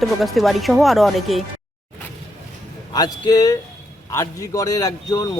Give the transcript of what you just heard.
প্রকাশ তিওয়ারি সহ আরও অনেকে। আজকে আরজিকরের একজন